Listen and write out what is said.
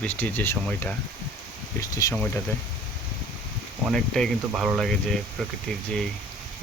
বৃষ্টির যে সময়টা, বৃষ্টির সময়টাতে অনেকটাই কিন্তু ভালো লাগে যে প্রকৃতির যে।